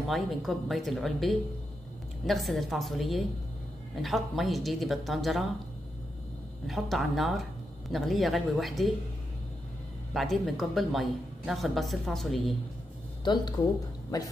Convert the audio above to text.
مي، بنكب مية العلبة، نغسل الفاصولية، بنحط مي جديدة بالطنجرة، نحطها على النار، نغليها غلوة وحدة، بعدين بنكب المي، ناخد بس الفاصولية. تلت كوب.